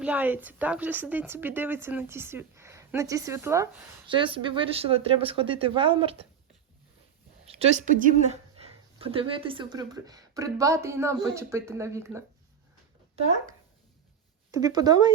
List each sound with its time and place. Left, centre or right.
0.0 s a woman's voice: centre
7.6 s a woman's voice: right; by 12.2 s centre
14.5 s a woman's voice: centre